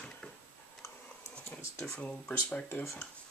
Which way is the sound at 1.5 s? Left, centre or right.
Left.